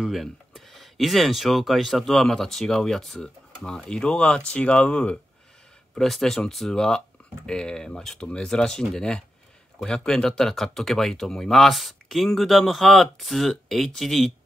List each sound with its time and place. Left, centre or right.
0.2 s speech: centre; by 5.2 s left
5.9 s speech: centre